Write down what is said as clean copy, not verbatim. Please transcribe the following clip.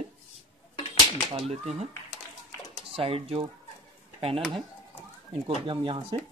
निकाल लेते हैं। साइड जो पैनल है इनको भी हम यहाँ से।